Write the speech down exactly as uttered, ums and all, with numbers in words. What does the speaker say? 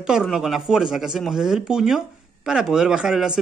Retorno con la fuerza que hacemos desde el puño para poder bajar el acelerador.